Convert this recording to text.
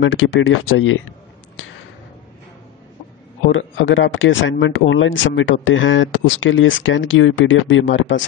की PDF चाहिए। और अगर आपके assignment online submit होते हैं तो उसके लिए स्कैन की हुई PDF भी हमारे पास।